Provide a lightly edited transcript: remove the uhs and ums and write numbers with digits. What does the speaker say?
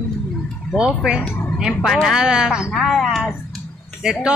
Bofe, empanadas. Empanadas. De todo.